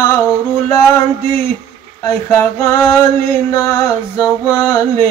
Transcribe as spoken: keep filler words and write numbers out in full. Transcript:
لاندې، ای ښاغلې نازولې.